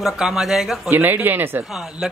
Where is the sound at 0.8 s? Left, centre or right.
Right.